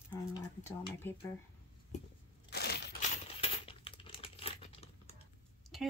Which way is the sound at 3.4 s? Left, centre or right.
Centre.